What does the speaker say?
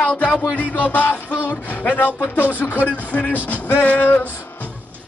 I would eat all my food and help with those who couldn't finish theirs.